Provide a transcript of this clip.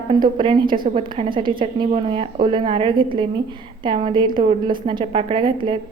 आपण तोपर्यंत ह्याच्यासोबत खाण्यासाठी चटणी बनवूया. ओलं नारळ घेतले मी, त्यामध्ये थोडं लसणाच्या पाकळ्या घातल्या.